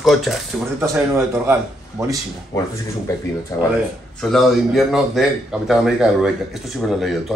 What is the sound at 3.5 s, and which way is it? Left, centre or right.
Speech, centre.